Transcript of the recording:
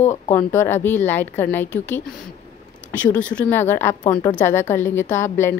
Contour अभी light करना है, क्योंकि शुरू शुरू में अगर आप कॉन्टोर ज़्यादा कर लेंगे तो आप ब्लेंड।